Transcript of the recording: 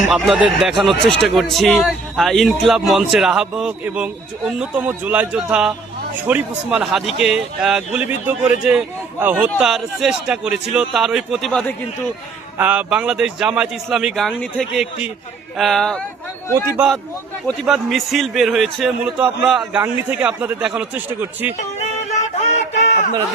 আপনাদের দেখানোর চেষ্টা করছি ইনকিলাব মঞ্চের আহ্বায়ক এবং অন্যতম জুলাই যোদ্ধা শরীফ ওসমান হাদিকে গুলিবিদ্ধ করে যে হত্যার চেষ্টা করেছিল, তার ওই প্রতিবাদে কিন্তু বাংলাদেশ জামায়াতে ইসলামী গাংনী থেকে একটি প্রতিবাদ মিছিল বের হয়েছে। মূলত আমরা গাংনী থেকে আপনাদের দেখানোর চেষ্টা করছি। আপনারা।